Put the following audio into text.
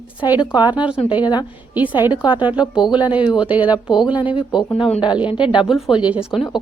Side corners ఉంటాయి కదా, ఈ సైడ్ కార్నర్లో పోగులు అనేవి పోతాయి కదా, పోగులు అనేవి పోకుండా ఉండాలి అంటే డబుల్ ఫోల్డ్ చేసేసుకొని.